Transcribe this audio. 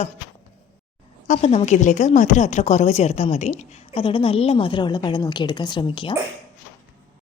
അപ്പം നമുക്കിതിലേക്ക് മധുരം അത്ര കുറവ് ചേർത്താൽ മതി. അതുകൊണ്ട് നല്ല മധുരമുള്ള പഴം നോക്കിയെടുക്കാൻ ശ്രമിക്കുക.